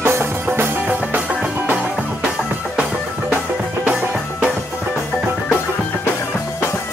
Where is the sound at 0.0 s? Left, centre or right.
Right.